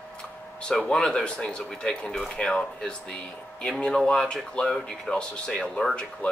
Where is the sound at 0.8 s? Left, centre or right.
Centre.